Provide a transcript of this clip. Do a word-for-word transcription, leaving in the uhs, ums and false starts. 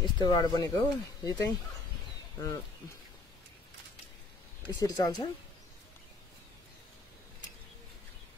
यस्तोबाट बनेको हो। यो चाहिँ यसरी चल्छ।